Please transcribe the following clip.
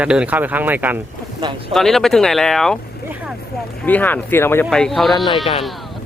จะเดินเข้าไปข้างในกัน ตอนนี้เราไปถึงไหนแล้ว วิหารเซียน วิหารเซียนเราจะไปเข้าด้านในกัน